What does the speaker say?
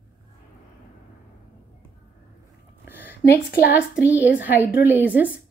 Next, class 3 is hydrolases.